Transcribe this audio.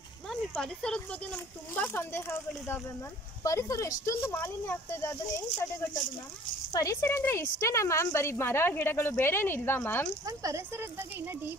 Ma'am, ಈ ಪರಿಸರದ ಬಗ್ಗೆ ನಮ್ಗೆ ತುಂಬಾ ಸಂದೇಹಗಳಿದಾವೆ ಮ್ಯಾಮ್. ಪರಿಸರ ಎಷ್ಟೊಂದು ಮಾಲಿನ್ಯ ಆಗ್ತಾ ಇದೆ, ಅದನ್ನ ಹೆಂಗ್ ತಡೆಗಟ್ಟೋದು ಮ್ಯಾಮ್? ಪರಿಸರ ಅಂದ್ರೆ ಇಷ್ಟೇನಾ ಮ್ಯಾಮ್? ಬರೀ ಮರ ಗಿಡಗಳು ಬೇರೇನು ಇಲ್ವಾ ಮ್ಯಾಮ್? ಮ್ಯಾಮ್, ಪರಿಸರದ ಬಗ್ಗೆ ಇನ್ನ ಡೀಪ್.